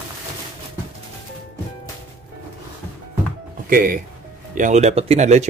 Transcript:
Oke, yang lu dapetin adalah